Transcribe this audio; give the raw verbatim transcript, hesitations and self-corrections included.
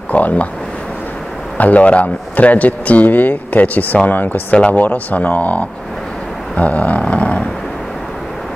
Colma. Allora, tre aggettivi che ci sono in questo lavoro sono uh,